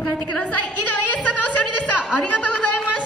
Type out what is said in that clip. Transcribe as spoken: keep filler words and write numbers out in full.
迎えてください。以上、イエス佐藤しおりでした。ありがとうございました。